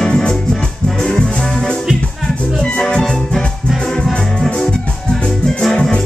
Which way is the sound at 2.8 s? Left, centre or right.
Centre.